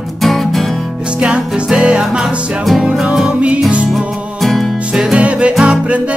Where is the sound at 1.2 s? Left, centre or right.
Centre.